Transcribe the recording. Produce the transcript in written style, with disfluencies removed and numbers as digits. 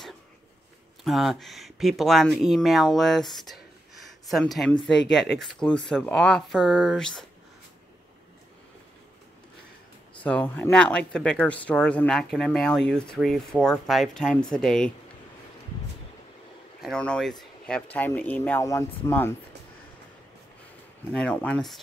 People on the email list, sometimes they get exclusive offers. So I'm not like the bigger stores. I'm not going to mail you 3, 4, 5 times a day. I don't always have time to email once a month. And I don't want to